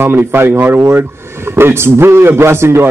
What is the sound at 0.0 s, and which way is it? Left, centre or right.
A man's voice, right.